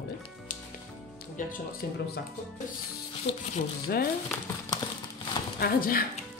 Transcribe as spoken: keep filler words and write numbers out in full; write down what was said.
Mi piacciono sempre un sacco. Questo cos'è? Ah già.